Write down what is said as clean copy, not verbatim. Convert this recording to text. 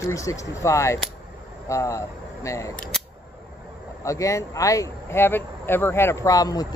365 mag. Again, I haven't ever had a problem with